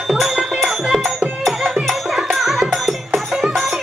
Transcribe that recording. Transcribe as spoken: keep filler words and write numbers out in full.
சூலம் பிரம்பெடுத்து எலுமிச்சை மாலை போட்டு.